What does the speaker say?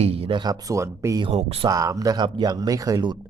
นะครับ ส่วนปี 63 นะครับ ยังไม่เคยหลุด